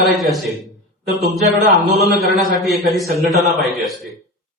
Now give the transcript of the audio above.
करायची असेल तर तुमच्याकडे आंदोलन करण्यासाठी एखादी संघटना पाहिजे असते.